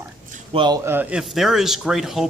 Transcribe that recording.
Well, if there is great hope.